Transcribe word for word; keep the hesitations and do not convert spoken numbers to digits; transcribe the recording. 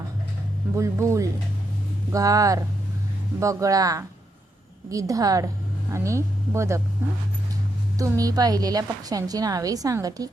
बुलबुल, घार, बगळा, गिधाड आणि बदक. तुम्ही पाहिलेल्या पक्ष्यांची नावे सांगा, ठीक.